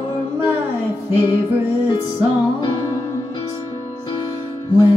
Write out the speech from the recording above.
My favorite songs. When